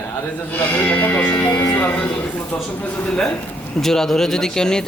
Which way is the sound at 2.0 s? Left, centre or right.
Left.